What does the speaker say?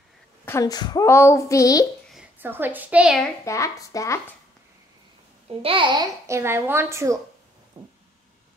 Control V. So which there, that's that. And then if I want to